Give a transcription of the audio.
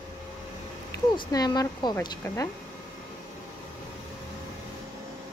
Вкусная морковочка, да?